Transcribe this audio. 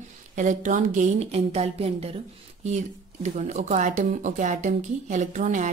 Electron gain enthalpy అంటారు. ఇదిగోండి, ఒక ఆటంకి ఎలక్ట్రాన్.